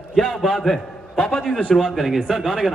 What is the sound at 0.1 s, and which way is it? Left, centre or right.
Speech, centre.